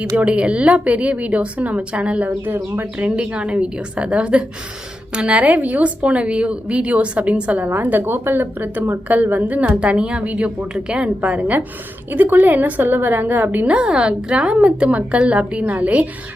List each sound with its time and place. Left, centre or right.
0.2 s a woman's voice: centre